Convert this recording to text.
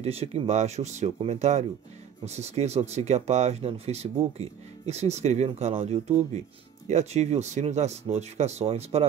Deixe aqui embaixo o seu comentário. Não se esqueçam de seguir a página no Facebook e se inscrever no canal do YouTube e ative o sino das notificações para